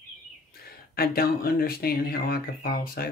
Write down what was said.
I don't understand how I could fall so